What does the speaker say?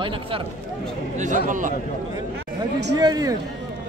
بغينا أكثر. لا جاب الله. هذه ديالي.